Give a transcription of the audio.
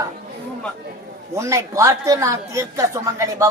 உன்னை பார்த்து நான் தீர்க்க சுமங்கலி.